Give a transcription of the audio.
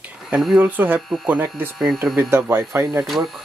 And we also have to connect this printer with the Wi-Fi network.